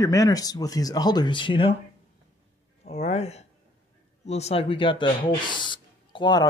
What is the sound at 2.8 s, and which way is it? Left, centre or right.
Speech, left.